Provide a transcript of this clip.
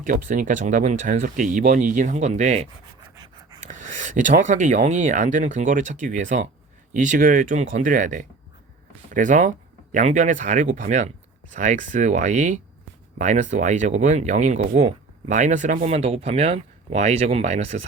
없으니까 정답은 자연스럽게 2번이긴 한 건데, 정확하게 0이 안 되는 근거를 찾기 위해서 이 식을 좀 건드려야 돼. 그래서 양변에 4를 곱하면 4xy 마이너스 y제곱은 0인 거고, 마이너스를 한 번만 더 곱하면 y제곱 마이너스.